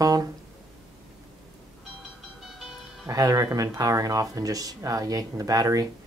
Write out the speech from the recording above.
Phone. I highly recommend powering it off and just yanking the battery.